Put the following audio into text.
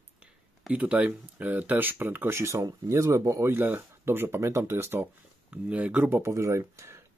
I tutaj też prędkości są niezłe, bo o ile dobrze pamiętam, to jest to grubo powyżej.